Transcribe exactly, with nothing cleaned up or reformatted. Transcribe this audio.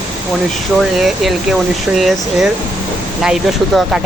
উনিশশো এ এল কে উনিশশো এস এর নাইফে সুতো কাটা।